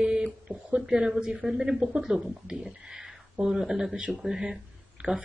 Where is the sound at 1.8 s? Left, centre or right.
Centre.